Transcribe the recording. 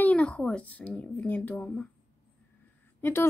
Они находятся вне дома. Мне тоже.